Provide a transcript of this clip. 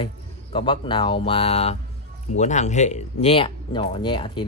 Có bác nào mà muốn hàng hệ nhẹ, nhỏ nhẹ thì.